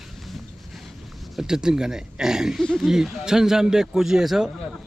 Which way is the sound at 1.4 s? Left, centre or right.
Centre.